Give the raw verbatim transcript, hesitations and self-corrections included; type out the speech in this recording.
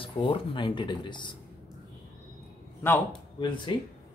Four ninety degrees. Now we will see.